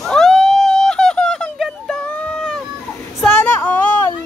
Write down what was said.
Oh! Ang ganda! Sana all!